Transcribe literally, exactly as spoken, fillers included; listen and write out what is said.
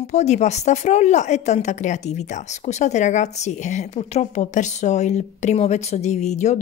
Un po' di pasta frolla e tanta creatività. Scusate ragazzi, eh, purtroppo ho perso il primo pezzo di video.